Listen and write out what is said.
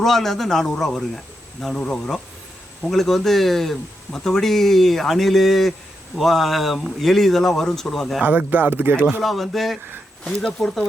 ரூபாலேருந்து 400 ரூவா வருங்க. 400 ரூவா வரும் உங்களுக்கு வந்து. மற்றபடி அணில், எலி இதெல்லாம் வரும்னு சொல்லுவாங்க. அதுக்கு தான் அடுத்து கேட்கலாம். ஆக்சுவலாக வந்து இதை பொறுத்த.